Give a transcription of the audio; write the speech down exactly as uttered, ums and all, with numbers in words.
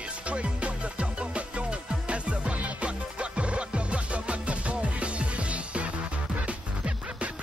Straight from the top of a dome. As I rock, rock, rock, rock, rock, rock the microphone.